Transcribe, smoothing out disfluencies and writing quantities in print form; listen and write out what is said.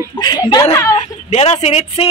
Dera si Ritzy.